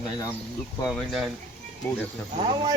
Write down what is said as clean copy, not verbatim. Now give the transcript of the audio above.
આમ દુખવા માંડ્યા. બહુ દુખે.